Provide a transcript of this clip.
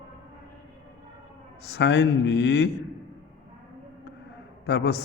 Sign B, তারপর।